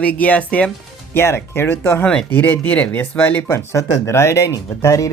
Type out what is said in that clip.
ગયા છે. ત્યારે ખેડૂતો હવે ધીરે ધીરે વેસવાલી પણ સતત રાયડાની વધારી.